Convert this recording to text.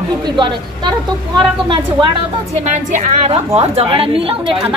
कुटपिट गर्यो, तर त्यो परको मान्छे वार्ड अध्यक्ष मान्छे आएर घर झगडा मिलाउने ठाउँमा।